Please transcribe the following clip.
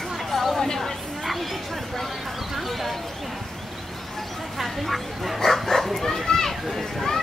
Oh, no, he did try to break a couple of times, but you know, that happens.